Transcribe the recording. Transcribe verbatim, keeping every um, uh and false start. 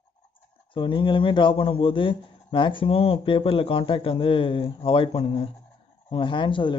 So நீங்களுமே draw பண்ணும்போது maximum பேப்பரில் கான்டாக்ட் வந்து அவாய்ட் பண்ணுங்கள். உங்கள் ஹேண்ட்ஸ் அதில்.